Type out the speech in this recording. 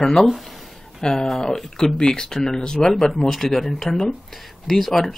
Internal. It could be external as well, but mostly they're internal. These are